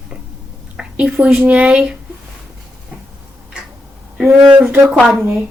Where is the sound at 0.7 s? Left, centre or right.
Centre.